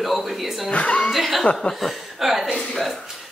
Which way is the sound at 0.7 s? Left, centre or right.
Left.